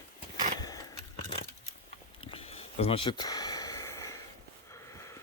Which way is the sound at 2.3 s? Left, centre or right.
Left.